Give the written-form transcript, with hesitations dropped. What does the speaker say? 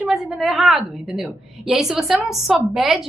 Mas entendeu errado, entendeu? E aí, se você não souber.